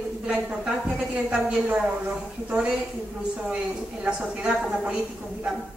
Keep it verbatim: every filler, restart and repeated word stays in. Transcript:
De la importancia que tienen también los, los escritores, incluso en, en la sociedad como políticos, digamos.